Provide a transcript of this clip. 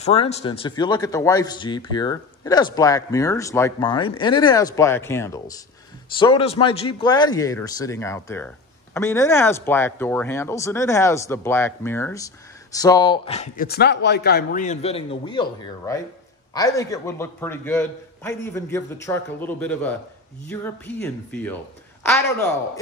For instance, if you look at the wife's Jeep here, it has black mirrors like mine, and it has black handles. So does my Jeep Gladiator sitting out there. I mean, it has black door handles and it has the black mirrors. So it's not like I'm reinventing the wheel here, right? I think it would look pretty good. Might even give the truck a little bit of a European feel. I don't know.